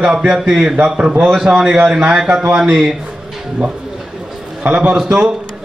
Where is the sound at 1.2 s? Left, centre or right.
Centre.